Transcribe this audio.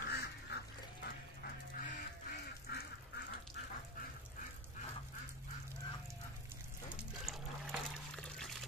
(no speech)